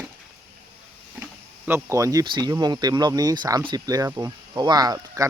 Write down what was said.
รอบก่อน24ชั่วโมงเต็มรอบนี้30เลยครับผม เพราะว่าการ